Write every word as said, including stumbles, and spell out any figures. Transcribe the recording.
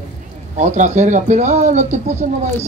Otra jerga, pero habla, tu esposa no va a decir.